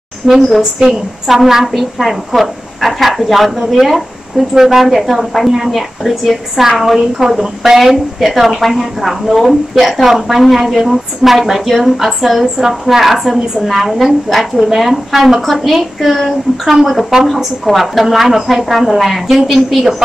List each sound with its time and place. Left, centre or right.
0.3 s a woman's voice: centre
0.6 s speech: centre
1.7 s a woman's voice: centre